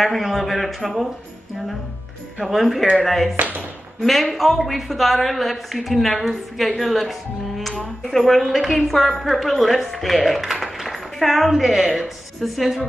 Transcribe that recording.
Having a little bit of trouble, you know? Trouble in paradise. Maybe, oh, we forgot our lips. You can never forget your lips. So we're looking for a purple lipstick. Found it. So since we're